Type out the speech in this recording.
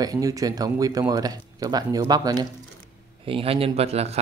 Như truyền thống WPM đây, các bạn nhớ bóc ra nhé. Hình hai nhân vật là khá.